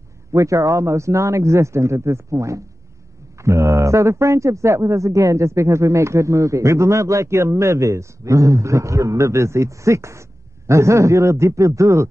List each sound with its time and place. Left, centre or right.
0.3 s a man's voice: right